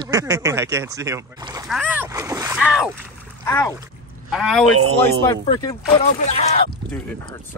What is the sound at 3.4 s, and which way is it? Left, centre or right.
Speech, centre.